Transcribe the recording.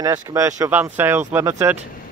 S Commercial Van Sales Limited.